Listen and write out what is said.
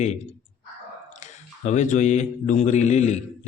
હવે જોઈએ ડુંગળી લીલી.